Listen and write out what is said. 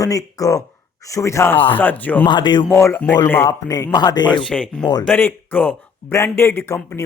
આધુનિક સુવિધા સજ્જ મહાદેવ મોલ. મોલમાં આપને મહાદેવ મળશે. મોલ. દરેક બ્રાન્ડેડ કંપની.